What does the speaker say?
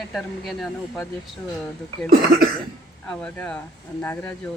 ಟರ್ಮ್ಗೆ ನಾನು ಉಪಾಧ್ಯಕ್ಷರು ಕೇಳ್ಕೊಂಡಿದ್ದೆ. ಆವಾಗ ನಾಗರಾಜ್ ಅವರು.